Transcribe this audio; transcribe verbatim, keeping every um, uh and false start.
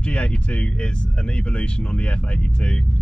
G eighty-two is an evolution on the F eighty-two.